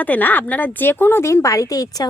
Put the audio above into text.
না, আপনারা যে কোনো দিন বাড়িতে ইচ্ছা।